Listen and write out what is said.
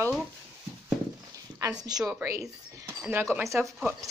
Bulb and some strawberries. And then I got myself a pot.